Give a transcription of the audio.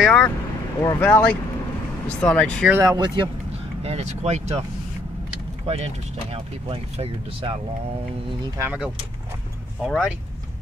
We are, Oro Valley. Just thought I'd share that with you. And it's quite interesting how people ain't figured this out a long time ago. Alrighty.